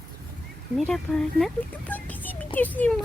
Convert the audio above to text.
Merhaba. Ne yapıyorsun?